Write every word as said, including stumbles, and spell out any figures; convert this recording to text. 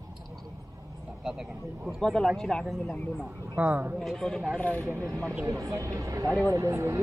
ಫುಟ್ಪಾತಲ್ಲಿ actually ಹಾಕಂಗಿಲ್ಲ ಅಂಗಡಿನ. ಹಾಂ. ಹೈಕೋರ್ಟಿಂದ order ಆಗಿದೆ ಅಂತ ಇದು ಮಾಡ್ತಾಯಿದ್ರು ಗಾಡಿಗಳೆಲ್ಲ.